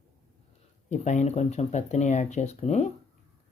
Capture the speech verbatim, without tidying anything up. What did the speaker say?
ఈ పైన కొంచెం పత్తిని యాడ్ చేసుకుని.